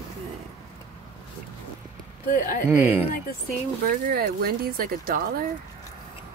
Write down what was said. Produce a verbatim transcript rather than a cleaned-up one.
But I, Hmm. isn't like the same burger at Wendy's like a dollar?